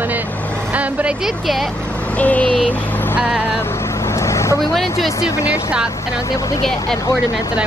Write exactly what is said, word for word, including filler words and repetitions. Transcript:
In it. Um, but I did get a, um, or we went into a souvenir shop and I was able to get an ornament that I